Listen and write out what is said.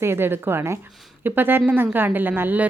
ചെയ്തെടുക്കുവാണേ. ഇപ്പോൾ തന്നെ നിങ്ങൾക്ക് കണ്ടില്ല, നല്ലൊരു.